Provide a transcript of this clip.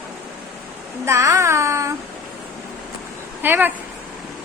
दा, हे बघ.